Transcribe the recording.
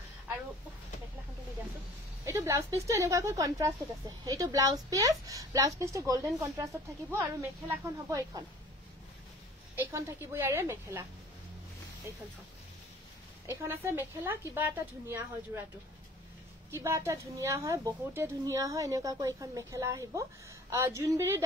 আৰু মেখেলাখন তুলি দিয়াচোন। এইটো ব্লাউজ পিচটো এনেকুৱাকৈ কণ্ট্ৰাষ্টত আছে। এইটো ব্লাউজ পিচটো গল্ডেন কণ্ট্ৰাষ্টত থাকিব আৰু মেখেলাখন হ'ব এইখন। এইখন থাকিব ইয়াৰে মেখেলা। এইখন চাওক, এইখন আছে মেখেলা। কিবা এটা ধুনীয়া হয় যোৰাটো, কিবা এটা ধুনীয়া হয়, বহুতে ধুনীয়া হয়। এনেকুৱাকৈ এইখন মেখেলা আহিব। জোনবিৰি।